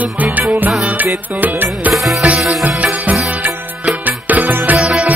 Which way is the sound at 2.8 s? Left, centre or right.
Right.